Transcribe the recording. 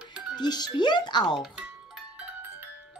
Die spielt auch.